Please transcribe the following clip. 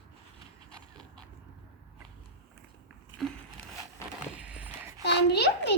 Ben biliyor muydum?